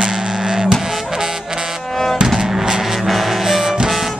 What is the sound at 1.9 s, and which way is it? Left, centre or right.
Music, centre.